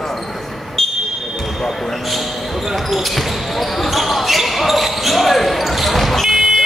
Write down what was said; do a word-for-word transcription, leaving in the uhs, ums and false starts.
Dva poena.